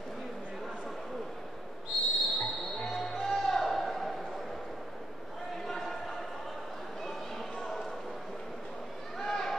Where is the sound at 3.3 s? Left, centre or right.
Centre.